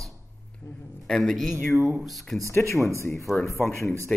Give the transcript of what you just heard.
And the EU's constituency for a functioning state.